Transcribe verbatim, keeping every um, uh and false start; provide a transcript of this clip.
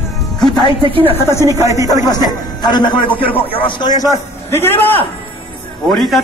具体的な形に変えていただきまして、樽の中までご協力をよろしくお願いします。できれば降り立。